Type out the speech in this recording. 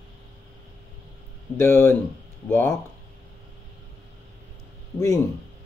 เดิน walk วิ่ง